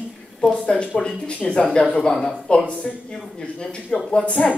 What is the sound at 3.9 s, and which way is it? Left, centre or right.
Speech, centre.